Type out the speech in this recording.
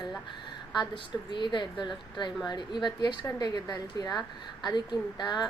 ಆದಷ್ಟು ಬೇಗ ಎದ್ದೊಳಕ್ಕೆ ಟ್ರೈ ಮಾಡಿ. ಇವತ್ತು ಎಷ್ಟು ಗಂಟೆಗೆ ಎದ್ದೇಳ್ತೀರಾ ಅದಕ್ಕಿಂತ.